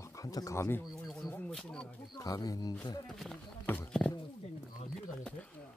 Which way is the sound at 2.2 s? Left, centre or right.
Left.